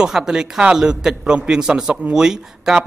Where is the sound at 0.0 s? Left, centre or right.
Centre.